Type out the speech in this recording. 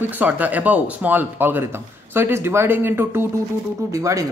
Quicksort, the above small algorithm. So it is dividing into 2, 2, 2, 2, 2, dividing.